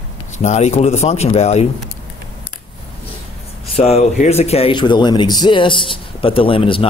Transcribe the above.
It's not equal to the function value. So here's a case where the limit exists, but the limit is not.